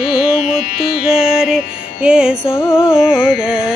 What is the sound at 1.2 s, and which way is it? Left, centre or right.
Music, centre.